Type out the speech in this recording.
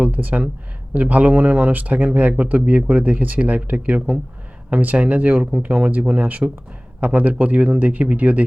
চলতে চান, যে ভালো মনের মানুষ থাকেন ভাই, একবার তো বিয়ে করে দেখেছি লাইফটা কীরকম। আমি চাই না যে ওরকম কেউ আমার জীবনে আসুক। আপনাদের প্রতিবেদন দেখি, ভিডিও দেখি।